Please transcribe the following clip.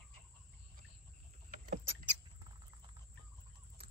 (no speech)